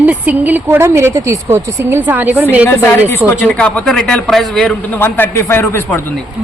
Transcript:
And single కూడా మీరైతే తీసుకోవచ్చు. సింగిల్ సారీ కూడా మీరైతే బై చేసుకోవచ్చు. కాకపోతే రిటైల్ ప్రైస్ వేరు ఉంటుంది, ₹135 పడుతుంది.